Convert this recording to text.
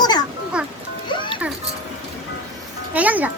되나? 어. 레전드.